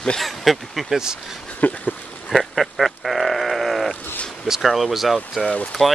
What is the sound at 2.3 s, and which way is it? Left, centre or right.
Goat, centre.